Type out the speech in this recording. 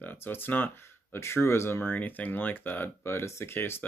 That. So it's not a truism or anything like that, but it's the case that.